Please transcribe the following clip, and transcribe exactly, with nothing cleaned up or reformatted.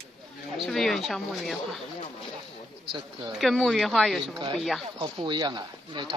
是不是有点像木棉花？这个跟木棉花有什么不一样？哦，不一样啊，因为它。